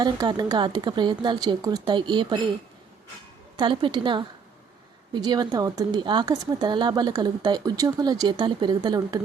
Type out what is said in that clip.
కారణంగా ఆర్థిక ప్రయోజనాలు చేకూరుస్తాయి. ఏ పని తలపెట్టినా విజయవంతం అవుతుంది. ఆకస్మిక ధనలాభాలు కలుగుతాయి. ఉద్యోగంలో జీతాలు పెరుగుదల ఉంటుంది.